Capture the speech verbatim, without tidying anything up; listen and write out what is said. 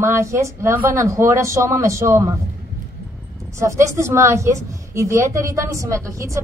Μάχες λάμβαναν χώρα σώμα με σώμα. Σε αυτές τις μάχες ιδιαίτερη ήταν η συμμετοχή της